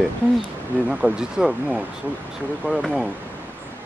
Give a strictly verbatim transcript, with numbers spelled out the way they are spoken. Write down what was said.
うん。で、なんか実はもうそ、それからもう。